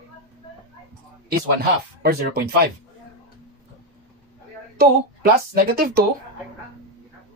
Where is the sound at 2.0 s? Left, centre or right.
Right.